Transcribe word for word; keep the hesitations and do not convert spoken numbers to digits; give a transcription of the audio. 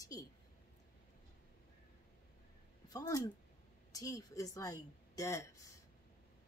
Teeth. Falling teeth is like death.